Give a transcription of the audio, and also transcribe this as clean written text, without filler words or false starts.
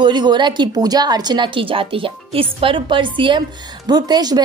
गोरी गोरा की पूजा अर्चना की जाती है। इस पर्व पर सीएम भूपेश।